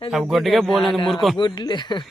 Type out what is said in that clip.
ఆ గొడ్డుకే బోలంత మురుకు. గొడ్లు.